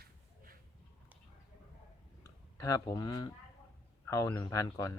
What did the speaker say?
ถ้าผม เอา 1,000 ก่อน